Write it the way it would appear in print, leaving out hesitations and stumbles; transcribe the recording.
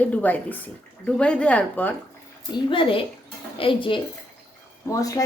ডুবাই দিছি। ডুবাই দেওয়ার পর এইবারে এই যে মশলা।